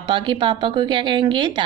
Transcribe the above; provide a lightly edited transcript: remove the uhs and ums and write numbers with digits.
पापा के पापा को क्या कहेंगे?